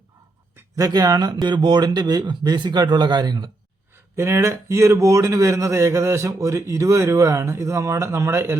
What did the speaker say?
ഇതൊക്കെയാണ് ഈ ഒരു ബോർഡിന്റെ ബേസിക് ആയിട്ടുള്ള കാര്യങ്ങൾ. പിന്നീട് ഈ ഒരു ബോർഡിന് വരുന്നത് ഏകദേശം ഒരു 20 രൂപയാണ്. ഇത് നമ്മുടെ.